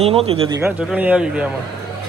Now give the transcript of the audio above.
નહોતી દેતી કાંઈ, ચટણી આવી ગઈ આમાં.